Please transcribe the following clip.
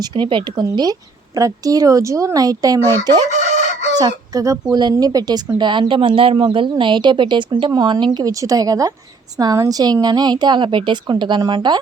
పెట్టుకుంది. ప్రతిరోజు night time అయితే చక్కగా పూలన్నీ పెట్టేసుకుంటారు. అంటే మందార మొగ్గలు నైటే పెట్టేసుకుంటే మార్నింగ్కి విచ్చుతాయి కదా, స్నానం చేయంగానే అయితే అలా పెట్టేసుకుంటుంది అనమాట.